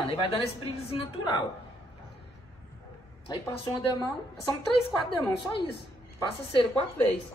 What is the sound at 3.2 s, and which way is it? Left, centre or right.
Speech, centre.